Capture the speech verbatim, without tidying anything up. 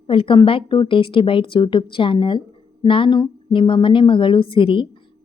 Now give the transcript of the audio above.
Welcome back to Tasty Bites YouTube channel. ನಾನು ನಿಮ್ಮ ಮನೆ ಮಗಳು ಸಿರಿ.